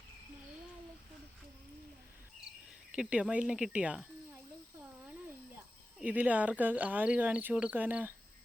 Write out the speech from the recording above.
കിട്ടിയോ മയിലിനെ? കിട്ടിയാ? ഇതിൽ ആര് കാണിച്ചു കൊടുക്കാനാ?